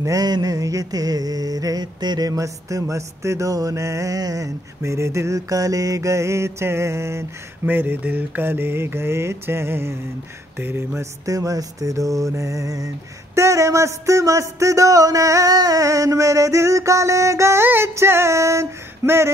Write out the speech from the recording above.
नैन ये तेरे तेरे मस्त मस्त दो नैन, मेरे दिल का ले गए चैन, मेरे दिल का ले गए चैन, तेरे मस्त मस्त दो नैन, तेरे मस्त मस्त दो नैन, मेरे दिल का ले गए चैन, मेरे।